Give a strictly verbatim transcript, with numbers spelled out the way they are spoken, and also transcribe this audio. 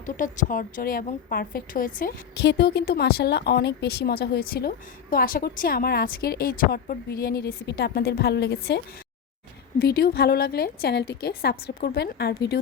কতটা ঝরঝরে এবং পারফেক্ট হয়েছে। খেতেও কিন্তু মাশাআল্লাহ অনেক বেশি মজা হয়েছিল। তো আশা করছি আমার আজকের এই ঝটপট বিরিয়ানি রেসিপিটা আপনাদের ভালো লেগেছে। ভিডিও ভালো লাগলে চ্যানেলটিকে সাবস্ক্রাইব করবেন আর ভিডিও।